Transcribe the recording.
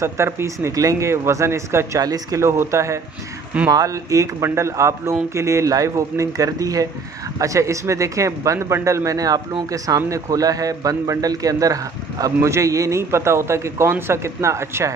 70 piece निकलेंगे। वज़न इसका 40 किलो होता है। माल एक बंडल आप लोगों के लिए लाइव ओपनिंग कर दी है। अच्छा, इसमें देखें बंद बंडल मैंने आप लोगों के सामने खोला है। बंद बंडल के अंदर अब मुझे ये नहीं पता होता कि कौन सा कितना अच्छा है।